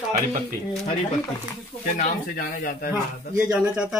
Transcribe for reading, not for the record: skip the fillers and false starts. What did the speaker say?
हरी पत्ती, हरी पत्ती के नाम से जाना जाता है। हाँ, ये जाना जाता।